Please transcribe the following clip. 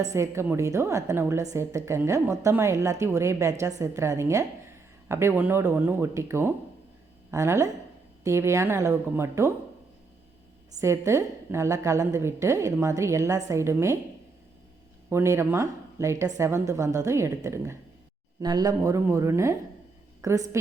சேர்க்க முடியுதோ அத்தனை உள்ளே சேர்த்துக்கங்க. மொத்தமாக எல்லாத்தையும் ஒரே பேட்சாக சேர்த்துறாதீங்க, அப்படியே ஒன்றோடு ஒன்று ஒட்டிக்கும். அதனால் தேவையான அளவுக்கு மட்டும் சேர்த்து நல்லா கலந்து விட்டு இது மாதிரி எல்லா சைடுமே பொன்னிறமாக லைட்டாக செவந்து வந்ததும் எடுத்துடுங்க. நல்லா மொறு மொறுன்னு கிறிஸ்பி.